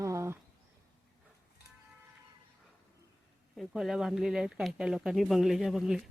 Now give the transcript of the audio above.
हे खोल्या बांधलेल्या आहेत काही काही लोकांनी, बंगलेच्या बंगले.